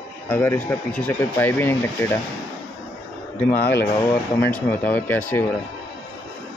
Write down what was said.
अगर इसका पीछे से कोई पाइप ही नहीं कनेक्टेड है। दिमाग लगाओ और कमेंट्स में बताओ कैसे हो रहा है।